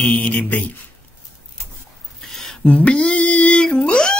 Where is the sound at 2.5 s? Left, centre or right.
Centre.